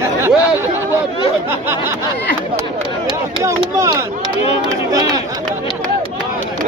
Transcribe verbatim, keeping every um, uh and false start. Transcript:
Wewe keep quiet. Yeah, woman.